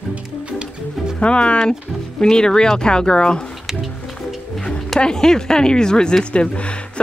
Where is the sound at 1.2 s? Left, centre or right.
Left.